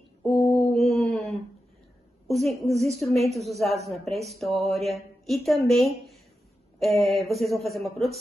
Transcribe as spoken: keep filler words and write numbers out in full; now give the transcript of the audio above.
Um, os, os instrumentos usados na pré-história e também é, vocês vão fazer uma produção.